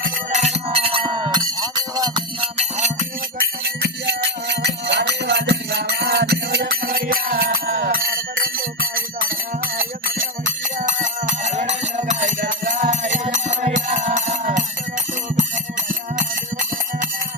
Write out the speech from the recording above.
62 కాగితాలుగా అయ్య జంగమయ్యా. 62 బింగములుగా దేవ.